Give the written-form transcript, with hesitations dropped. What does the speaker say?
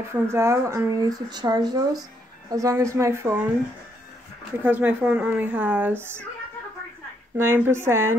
Headphones out, and we need to charge those as long as my phone, because my phone only has 9%.